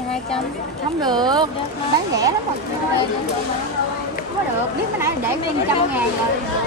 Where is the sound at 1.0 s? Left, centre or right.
Centre.